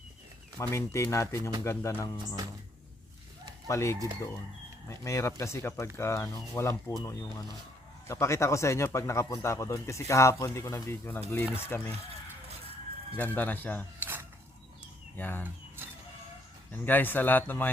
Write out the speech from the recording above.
Ma-maintain natin yung ganda ng ano, paligid doon. Mahirap kasi kapag ano, walang puno yung ano. Kapakita ko sa inyo pag nakapunta ako doon kasi kahapon di ko na video, naglinis kami. Ganda na siya. Yan. And guys, sa lahat ng mga